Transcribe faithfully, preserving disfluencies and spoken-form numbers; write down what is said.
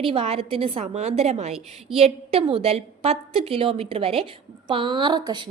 അടിവാരത്തിന് സമാന്തരമായി എട്ട് മുതൽ പത്ത് കിലോമീറ്റർ വരെ പാറ കഷ്ണ.